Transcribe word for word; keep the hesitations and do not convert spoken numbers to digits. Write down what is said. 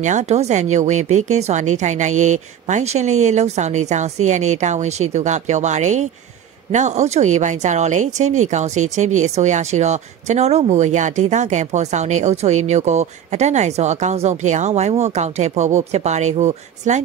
များတွန်းစံမြို့ဝင်ဘေးကင်းစွာနေထိုင်နိုင်ရေးမိုင်းရှင်းလင်းရေးလှုံ့ဆော်နေကြောင်း C N A တာဝန်ရှိသူကပြောပါတယ်။နောက်အုပ်ချုပ်ရေးပိုင်းကြတော့လေချင်းပြည်ကောင်စီချင်းပြည်အစိုးရရှိတော့ကျွန်တော်တို့မူအရဒေသခံဖော်ဆောင်တဲ့အုပ်ချုပ်ရေးမျိုးကိုအတက်နိုင်ဆုံးအကောင်းဆုံးဖြစ်အောင်ဝိုင်းဝန်းအကောင့်ထဲဖော်ဖို့ဖြစ်ပါတယ်ဟုစလိုင်း။